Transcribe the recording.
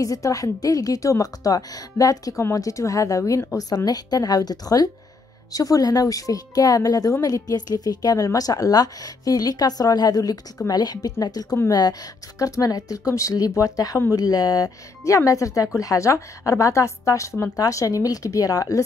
زدت راح نديه لقيتو مقطوع، بعد كي كومونديتو هذا وين وصلني حتى نعاود ندخل. شوفوا لهنا واش فيه كامل، هذو هما les pièces اللي فيه كامل ما شاء الله. فيه les casseroles هذو اللي قلت لكم عليه، حبيت نعتلكم، تفكرت ما نعتلكمش les boîtes تاعهم وال diamètre تاع كل حاجة، 14 16 18، يعني من الكبيرة.